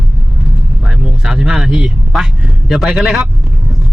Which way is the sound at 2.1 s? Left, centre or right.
Centre.